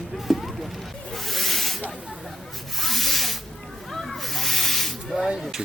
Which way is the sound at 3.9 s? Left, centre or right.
Centre.